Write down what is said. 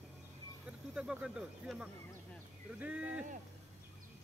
Kan tu tak bak kan to, tia mak. Ready.